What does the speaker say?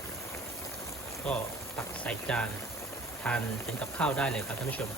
ก็ตักใส่จาน ทานเป็นกับข้าวได้เลยครับท่านผู้ชม